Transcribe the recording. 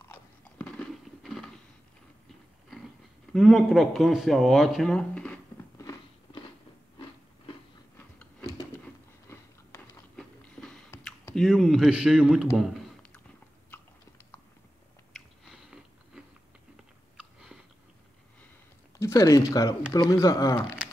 Uma crocância ótima. E um recheio muito bom. Diferente, cara. Pelo menos a